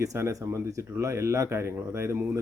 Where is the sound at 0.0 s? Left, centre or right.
Right.